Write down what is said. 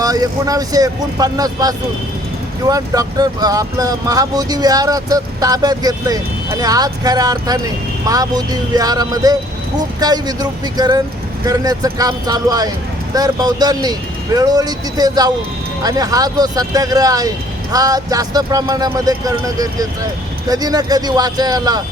1949पासून किंवा डॉक्टर आपलं महाबोधी विहाराचं ताब्यात घेतलं आहे आणि आज खऱ्या अर्थाने महाबोधी विहारामध्ये खूप काही विद्रुपीकरण करण्याचं काम चालू आहे. तर बौद्धांनी वेळोवेळी तिथे जाऊन आणि हा जो सत्याग्रह आहे हा जास्त प्रमाणामध्ये करणं गरजेचं आहे. कधी ना कधी वाचायला.